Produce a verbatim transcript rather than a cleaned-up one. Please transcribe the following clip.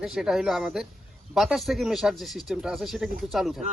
সেটা হলো আমাদের বাতাস থেকে মেশার যে সিস্টেমটা আছে সেটা কিন্তু চালু থাকে।